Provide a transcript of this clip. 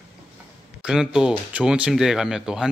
그는 또 좋은 침대에 가면 또 한.